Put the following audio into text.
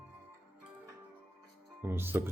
Bunu.